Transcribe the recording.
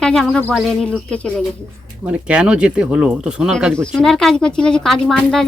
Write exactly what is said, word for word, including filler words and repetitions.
কাজ আমাকে বলেনি, লুকিয়ে চলে গেছিল। মানে কেন যেতে হলো? তো সোনার কাজ করছে। সোনার কাজ করছিল যে কাজ মান্দা।